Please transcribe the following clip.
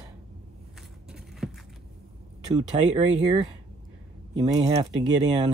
Too tight right here. You may have to get in.